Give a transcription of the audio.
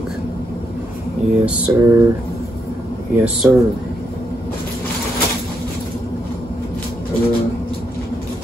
Yes, sir. Yes, sir.